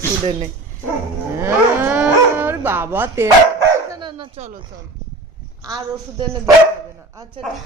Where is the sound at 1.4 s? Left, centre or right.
Centre.